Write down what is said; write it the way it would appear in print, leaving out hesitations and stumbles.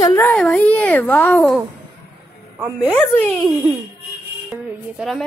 चल रहा है भाई ये, वाह अमेजिंग। ये करा मैं।